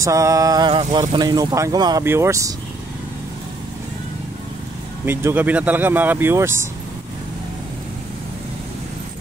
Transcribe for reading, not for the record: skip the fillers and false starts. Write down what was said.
Sa kwarto na inupahan ko mga ka-viewers. Medyo gabi na talaga mga ka-viewers.